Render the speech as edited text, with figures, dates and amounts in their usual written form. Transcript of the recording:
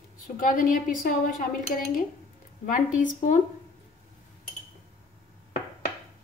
सूखा धनिया पिसा हुआ शामिल करेंगे 1 टीस्पून।